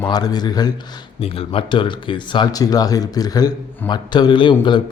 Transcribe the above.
மாறுவீர்கள். நீங்கள் மற்றவர்களுக்கு சாட்சிகளாக இருப்பீர்கள். மற்றவர்களே உங்களை